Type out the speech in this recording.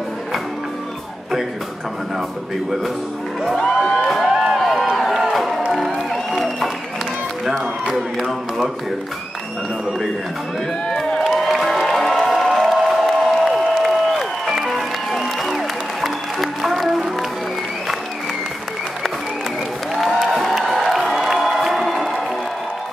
Thank you for coming out to be with us. Now, give young Lucky another big hand, will you?